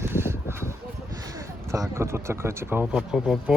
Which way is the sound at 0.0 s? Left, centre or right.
Centre.